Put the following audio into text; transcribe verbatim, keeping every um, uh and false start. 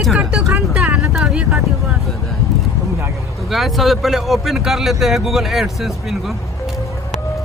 करते खंता ना तो अभी करते बस। तो गाइस सबसे पहले ओपन कर लेते हैं Google AdSense pin को।